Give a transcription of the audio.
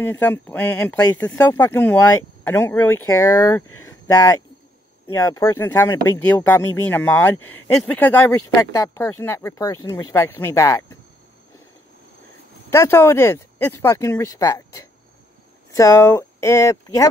In places, so fucking what? I don't really care that, you know, a person's having a big deal about me being a mod. It's because I respect that person, that person respects me back. That's all it is. It's fucking respect. So, if you have